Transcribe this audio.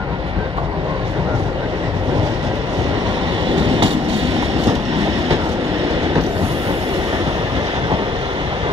(no speech)